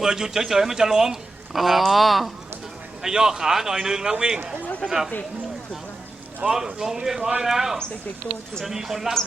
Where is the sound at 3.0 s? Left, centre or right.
Centre.